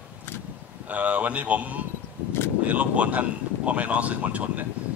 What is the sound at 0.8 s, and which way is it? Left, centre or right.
Speech, right.